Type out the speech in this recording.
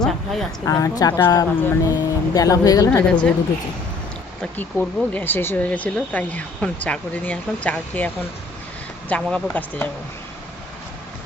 আর চাটা মানে বেলা হয়ে গেল না, দেখো রোদ উঠেছে। তা কী করবো, গ্যাস শেষ হয়ে গেছিলো, তাই এখন চা করে নিয়ে আসলাম। চা খেয়ে এখন জামা কাপড় কাচতে যাবো।